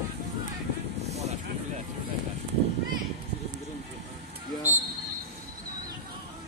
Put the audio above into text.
Come on, Ash, you're left, Ash. Yeah.